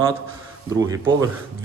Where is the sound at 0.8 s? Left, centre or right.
Centre.